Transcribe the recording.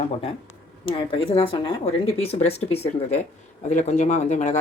போட்டேன். இப்போ இதுதான் சொன்னேன். ஒரு 2 piece breast piece இருந்தது. அதில் கொஞ்சமாக வந்து மிளகாய்.